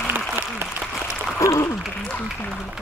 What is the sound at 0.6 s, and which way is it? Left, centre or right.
Applause, right.